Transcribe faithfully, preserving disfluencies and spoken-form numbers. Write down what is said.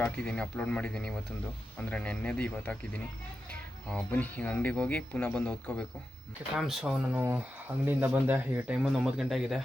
ಹಾಕಿದ್ದೀನಿ, ಅಪ್ಲೋಡ್ ಮಾಡಿದ್ದೀನಿ ಇವತ್ತೊಂದು, ಅಂದರೆ ನೆನ್ನೆದು ಇವತ್ತು ಹಾಕಿದ್ದೀನಿ. ಆ, ಬನ್ನಿ, ಈಗ ಅಂಗಡಿಗೆ ಹೋಗಿ ಪುನಃ ಬಂದು ಓದ್ಕೋಬೇಕು. Okay fam, so ನಾನು ಅಂಗಡಿಯಿಂದ ಬಂದೆ. ಈಗ ಟೈಮ್ ಒಂದು ಒಂಬತ್ತು ಗಂಟೆ ಆಗಿದೆ.